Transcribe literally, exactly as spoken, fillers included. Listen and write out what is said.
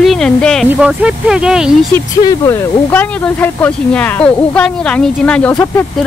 풀리는데 이거 세 팩에 이십칠 불. Organic을 살 것이냐, 어, organic 아니지만 여섯 팩.